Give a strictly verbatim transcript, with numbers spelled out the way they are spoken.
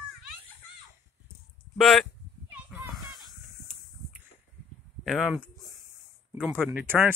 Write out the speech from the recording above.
But and I'm gonna put a new turn.